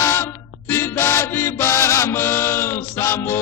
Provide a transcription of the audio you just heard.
Cidade Barra Mansa.